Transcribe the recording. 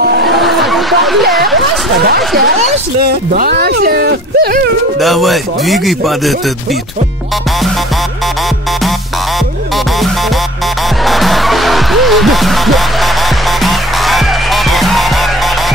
Давай, двигай под этот бит.